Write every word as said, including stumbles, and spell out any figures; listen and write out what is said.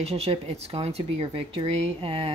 Relationship, it's going to be your victory. And